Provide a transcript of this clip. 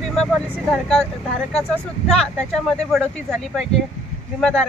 विमा पॉलिसी धारकाचा सुद्धा त्याच्यामध्ये बढोती झाली पाहिजे. विमाधारक.